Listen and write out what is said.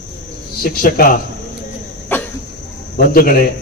ಶಿಕ್ಷಕ ಬಂಧುಗಳೇ.